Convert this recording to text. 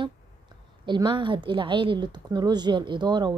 المعهد العالي لتكنولوجيا الإدارة.